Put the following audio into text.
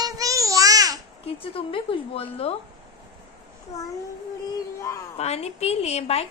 किच्चू तुम भी कुछ बोल दो। पानी पी लिए, बाय।